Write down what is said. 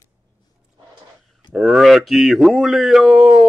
Rookie Julio.